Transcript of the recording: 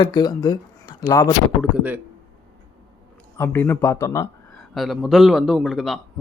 யாருக்கு வந்து லாபத்தை கொடுக்குது அப்படின்னு பார்த்தோன்னா அதில் முதல் வந்து உங்களுக்கு தான்.